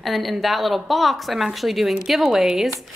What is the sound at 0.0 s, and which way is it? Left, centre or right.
Speech, centre.